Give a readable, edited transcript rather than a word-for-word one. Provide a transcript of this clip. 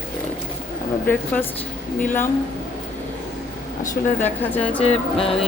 আমরা ব্রেকফাস্ট নিলাম। আসলে দেখা যায় যে মানে।